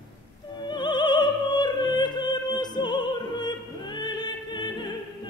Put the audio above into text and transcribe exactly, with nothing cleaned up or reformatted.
L'amore sono ribelle che nel.